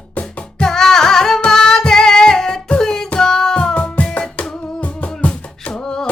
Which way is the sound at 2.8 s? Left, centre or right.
Centre.